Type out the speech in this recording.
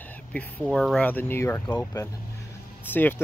Before the New York Open. Let's see if